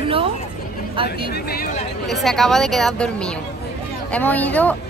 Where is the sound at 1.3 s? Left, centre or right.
Left.